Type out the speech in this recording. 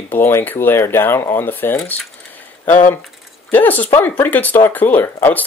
Blowing Koolair down on the fins. Yeah, this is probably a pretty good stock cooler. I would